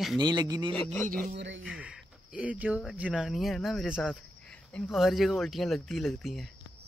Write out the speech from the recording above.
नहीं लगी, नहीं लगी, झूठ बोल रही है। ये जो जनानियाँ हैं ना मेरे साथ, इनको हर जगह उल्टियाँ लगती ही लगती हैं।